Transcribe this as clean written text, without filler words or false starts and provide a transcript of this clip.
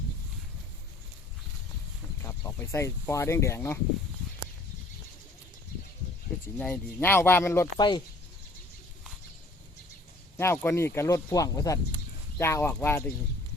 ครับเอาไปใส่ปอแดงๆเนาะ คือสีใหญ่ดีเงาว่ามันรถไฟ เงากว่านี้ก็รถพ่วงว่าสั่น จ้าออกว่าดี